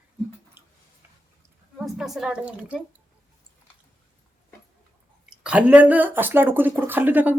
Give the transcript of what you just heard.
मस्त असं लाडू झाले ते. खाल्ल्यानं असला लाडू कधी कुठं खाल्ले ते का?